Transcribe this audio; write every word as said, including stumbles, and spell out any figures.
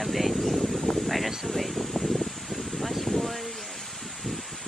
Venue para sa wedding. Possible, yan.